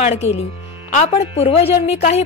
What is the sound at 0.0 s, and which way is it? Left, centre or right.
A woman's voice, centre.